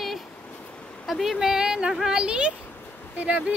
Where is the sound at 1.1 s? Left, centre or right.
Centre.